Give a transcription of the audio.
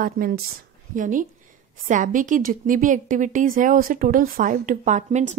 Departments, यानी सेबी की जितनी भी एक्टिविटीज है उसे टोटल 5 डिपार्टमेंट्स।